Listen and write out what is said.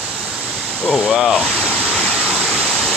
Oh, wow.